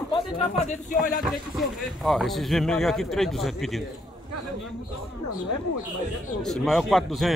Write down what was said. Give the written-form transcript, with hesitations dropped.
Pode entrar pra dentro, se olhar direito, o senhor vê. Ó, esses vermelhos aqui, 3.200 pedindo. Não, não é muito, mas é pouco. Esse maior 4.200.